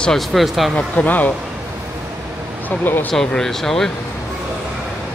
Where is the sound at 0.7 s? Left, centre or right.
Left.